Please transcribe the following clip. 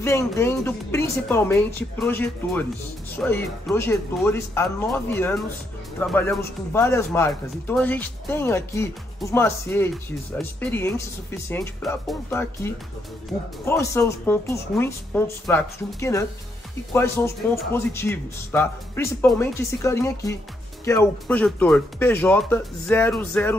Vendendo principalmente projetores. Isso aí, projetores há 9 anos, trabalhamos com várias marcas. Então a gente tem aqui os macetes, a experiência suficiente para apontar aqui quais são os pontos ruins, pontos fracos de um QNAP e quais são os pontos positivos, tá? Principalmente esse carinha aqui, que é o projetor PJ002.